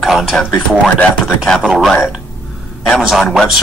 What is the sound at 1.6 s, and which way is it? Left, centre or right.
Speech, centre.